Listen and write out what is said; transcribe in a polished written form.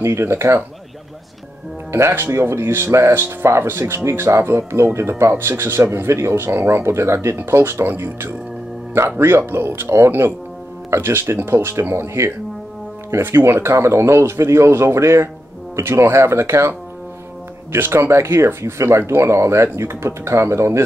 Need an account. And actually, over these last 5 or 6 weeks, I've uploaded about 6 or 7 videos on Rumble that I didn't post on YouTube. Not re-uploads, all new. I just didn't post them on here. And if you want to comment on those videos over there, but you don't have an account, just come back here if you feel like doing all that, and you can put the comment on this.